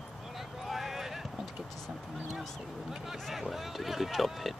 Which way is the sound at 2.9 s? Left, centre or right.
Centre.